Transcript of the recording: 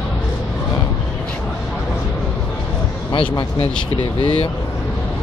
Mais máquina de escrever.